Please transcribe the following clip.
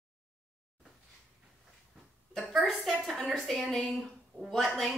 The first step to understanding what